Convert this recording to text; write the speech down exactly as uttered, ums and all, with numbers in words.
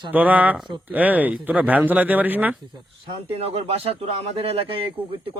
তোরা এই তোরা ভ্যান চালাইতে পারিস না? শান্তিনগর বাসা, তোরা আমাদের এলাকায় এই কুকীর্তি।